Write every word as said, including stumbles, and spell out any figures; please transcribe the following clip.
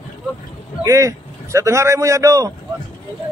Okay, sa tengah mo yado.